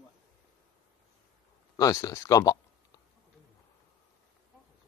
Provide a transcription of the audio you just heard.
ナイスナイス、ガンバ。